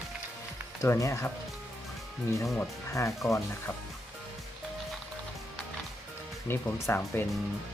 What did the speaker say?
ตัวนี้ครับ มีทั้งหมด 5 ก้อนนะครับ นี้ผมสั่งเป็น